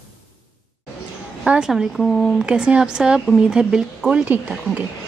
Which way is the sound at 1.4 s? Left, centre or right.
Centre.